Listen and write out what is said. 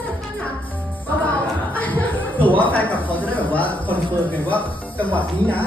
ค่ะเบา เผื่อว่าแฟนคลับเขาจะได้แบบว่า confirm กันว่าจังหวัดนี้นะ